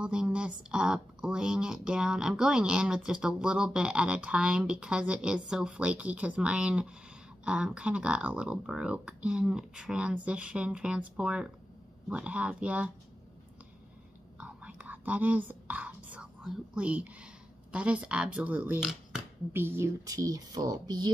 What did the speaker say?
Holding this up, laying it down. I'm going in with just a little bit at a time because it is so flaky, because mine kind of got a little broke in transition, transport, what have you. Oh my God, that is absolutely beautiful.